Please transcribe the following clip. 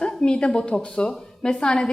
Mide botoksu, mesanedeki